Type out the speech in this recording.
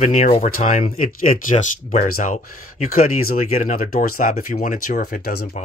Veneer over time, it just wears out. You could easily get another door slab if you wanted to, or if it doesn't bother.